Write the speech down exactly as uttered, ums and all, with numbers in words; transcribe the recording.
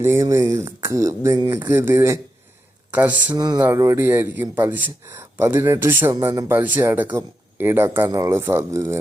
ഇല്ലെങ്കിൽ നിങ്ങൾക്ക് നിങ്ങൾക്കെതിരെ കർശന നടപടിയായിരിക്കും. പലിശ പതിനെട്ട് ശതമാനം പലിശ അടക്കം ഈടാക്കാനുള്ള സാധ്യത.